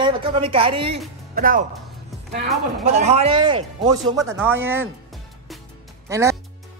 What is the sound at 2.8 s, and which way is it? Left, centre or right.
Speech, right.